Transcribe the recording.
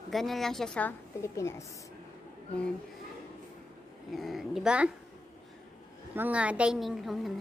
Ganun lang siya sa Pilipinas. Yan. Yan, di ba? Mga dining room naman.